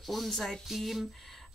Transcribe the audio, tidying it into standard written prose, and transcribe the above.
Und seitdem